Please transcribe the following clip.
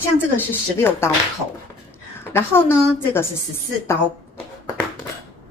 像这个是16刀口，然后呢，这个是14刀。